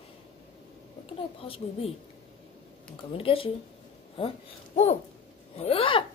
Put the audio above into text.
Where could I possibly be? I'm coming to get you. Huh? Whoa! Ah!